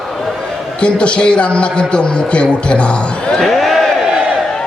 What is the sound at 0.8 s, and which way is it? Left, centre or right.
A man's voice, left.